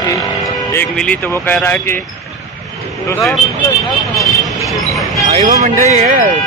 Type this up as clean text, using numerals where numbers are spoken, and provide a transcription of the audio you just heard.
एक मिली तो वो कह रहा है कि आई वो मंडई है।